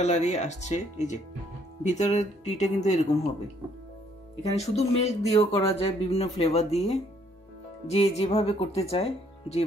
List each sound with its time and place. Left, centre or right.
0.0 s speech: left
4.4 s speech: left